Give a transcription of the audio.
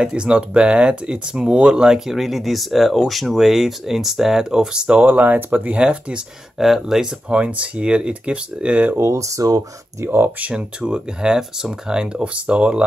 Is not bad. It's more like really these ocean waves instead of starlights, but we have these laser points here. It gives also the option to have some kind of starlight.